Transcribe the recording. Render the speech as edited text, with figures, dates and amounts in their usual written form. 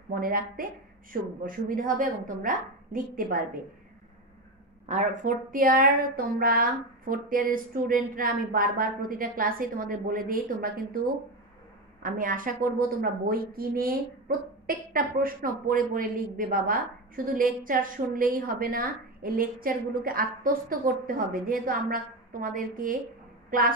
মনে রাখতে সুবিধা হবে এবং তোমরা লিখতে পারবে। আর ফোর্থ ইয়ার, তোমরা ফোর্থ ইয়ারের স্টুডেন্টরা, আমি বারবার প্রতিটা ক্লাসেই তোমাদের বলে দিই, তোমরা কিন্তু, আমি আশা করব তোমরা বই কিনে প্রত্যেকটা প্রশ্ন পড়ে পড়ে লিখবে বাবা। শুধু লেকচার শুনলেই হবে না, এই লেকচারগুলোকে আত্মস্থ করতে হবে। যেহেতু আমরা তোমাদেরকে ক্লাস